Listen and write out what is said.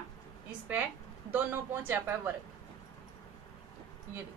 इस पे दोनों पोंचा पे वर्क। ये देखो।